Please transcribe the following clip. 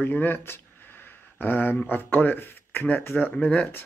Unit. I've got it connected at the minute.